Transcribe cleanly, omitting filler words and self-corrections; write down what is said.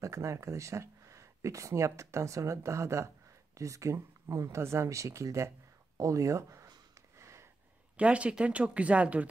Bakın arkadaşlar, ütüsünü yaptıktan sonra daha da düzgün, muntazam bir şekilde oluyor. Gerçekten çok güzel durdu.